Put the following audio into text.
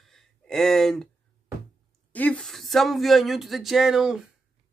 And if some of you are new to the channel,